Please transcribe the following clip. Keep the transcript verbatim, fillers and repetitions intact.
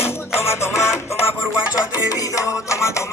Toma, toma, toma por guacho atrevido. Toma, toma.